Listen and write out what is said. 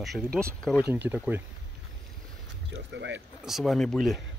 Наш видос коротенький такой. Все остывает. С вами были.